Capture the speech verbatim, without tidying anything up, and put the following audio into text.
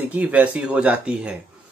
की वैसी हो जाती है।